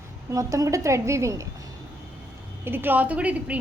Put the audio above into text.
మొత్తం కూడా thread weaving. ఇది క్లాత్ కూడా, ఇది ప్రింట్.